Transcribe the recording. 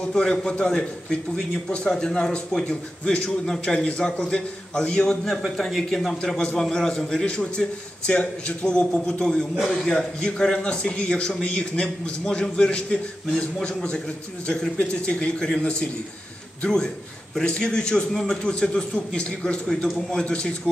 Амбулаторіях подали відповідні посади на розподіл вищі навчальні заклади, але є одне питання, яке нам треба з вами разом вирішувати, це житлово-побутові умови для лікаря на селі. Якщо ми їх не зможемо вирішити, ми не зможемо закріпити цих лікарів на селі. Друге, переслідуючи основну мету, це доступність лікарської допомоги до сільського.